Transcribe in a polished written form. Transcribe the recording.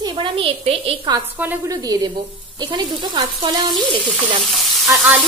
এবার আমি এতে এই কাঁচকলাগুলো দিয়ে দেব। এখানে দুটো কাঁচকলা আমি রেখেছিলাম, আর আলু।